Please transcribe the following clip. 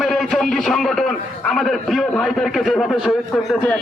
এই জঙ্গি সংগঠন আমাদের প্রিয় ভাইদেরকে যেভাবে শহীদ করতেছে।